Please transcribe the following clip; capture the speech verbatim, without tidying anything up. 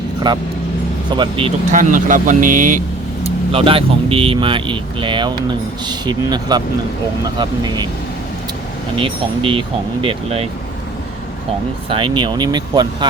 ครับ สวัสดีทุกท่านนะครับ วันนี้ เราได้ของดีมาอีกแล้วหนึ่งชิ้นนะครับหนึ่งองค์นะครับนี่ อันนี้ของดีของเด็ดเลย ของสายเหนียวนี่ไม่ควรพลาด